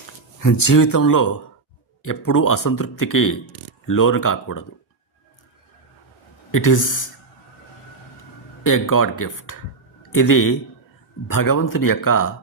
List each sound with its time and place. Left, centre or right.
0.3 s speech: left
6.5 s speech: left
8.6 s speech: left